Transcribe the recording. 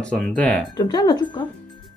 썼는데 좀 잘라줄까?